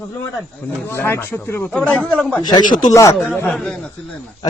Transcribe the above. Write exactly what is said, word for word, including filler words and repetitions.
ষাট সত্তরের মতো। ষাট সত্তর লাখ।